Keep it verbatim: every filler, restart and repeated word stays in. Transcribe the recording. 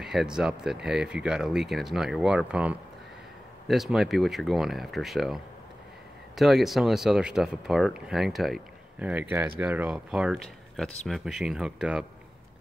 Heads up that, hey, if you got a leak and it's not your water pump, this might be what you're going after. So until I get some of this other stuff apart, hang tight. Alright guys, got it all apart. Got the smoke machine hooked up.